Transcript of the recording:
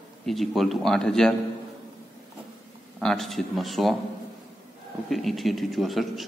Is equal to 8000, 8 છેદમાં 100. Okay, 88 64.